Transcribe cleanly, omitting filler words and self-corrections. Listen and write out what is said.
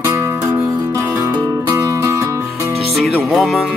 To see the woman.